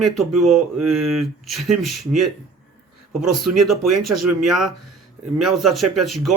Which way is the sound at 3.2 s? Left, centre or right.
Centre.